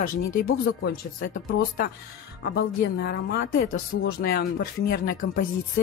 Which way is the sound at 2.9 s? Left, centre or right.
Left.